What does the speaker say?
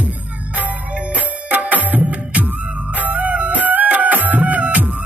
(no speech)